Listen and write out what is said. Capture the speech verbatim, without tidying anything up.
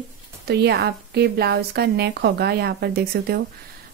तो ये आपके ब्लाउज का नेक होगा, यहाँ पर देख सकते हो।